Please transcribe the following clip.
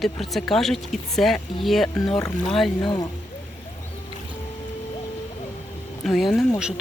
Про це кажуть, і це є нормально. Ну, я не можу.